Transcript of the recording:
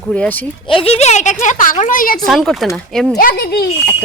ঘুরে আসি। এ দিদি, এটা খেয়ে পাগল হয়ে যেত। স্নান করতে না, এমনি। এ দিদি।